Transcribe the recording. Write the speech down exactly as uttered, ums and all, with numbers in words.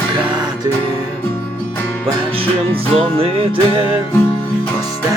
Першим дзвонити.